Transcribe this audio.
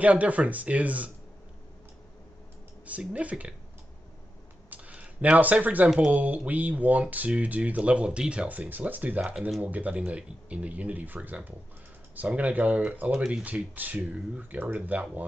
Count difference is significant. Now, say for example, we want to do the level of detail thing. So let's do that, and then we'll get that in the Unity, for example. So I'm going to go LOD2, get rid of that one.